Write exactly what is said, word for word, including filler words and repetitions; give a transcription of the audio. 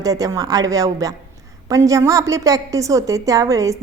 तेव्हा आडव्या उभ्या. पण जेव्हा आपली प्रॅक्टिस होते त्यावेळेस.